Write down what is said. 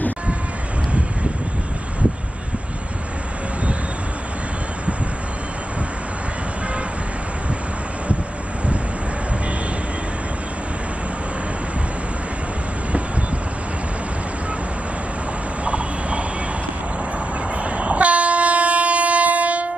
(no speech)